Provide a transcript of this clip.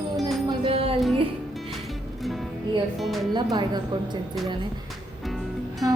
ನನ್ನ ಮಗ ಅಲ್ಲಿ ಇಯರ್ಫೋನ್ ಎಲ್ಲ ಬಾಯಿಗೆ ಹಾಕ್ಕೊಂಡು ತಿಂತಿದ್ದಾನೆ. ಹಾಂ.